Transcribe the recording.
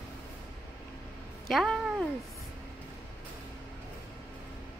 Yes.